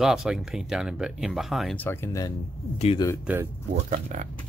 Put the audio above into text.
Off so I can paint down in behind, so I can then do the work on that.